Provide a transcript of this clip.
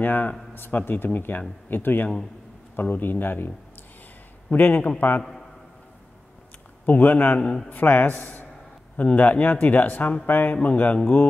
Seperti demikian, itu yang perlu dihindari. Kemudian yang keempat, penggunaan flash hendaknya tidak sampai mengganggu.